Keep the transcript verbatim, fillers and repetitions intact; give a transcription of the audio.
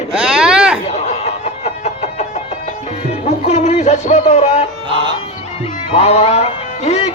ముక్కులు మునిగి చచ్చిపోతావురా. బావా. ఈ.